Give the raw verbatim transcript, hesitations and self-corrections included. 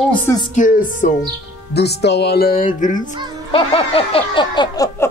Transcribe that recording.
Não se esqueçam dos tão alegres.